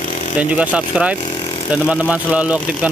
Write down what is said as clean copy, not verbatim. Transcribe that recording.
dan juga subscribe, dan teman-teman selalu aktifkan.